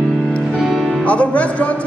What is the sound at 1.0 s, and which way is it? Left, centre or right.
Music, left.